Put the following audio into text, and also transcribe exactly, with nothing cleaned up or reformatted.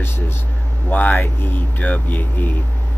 This is Y E W E.